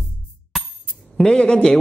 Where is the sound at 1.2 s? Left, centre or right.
Left.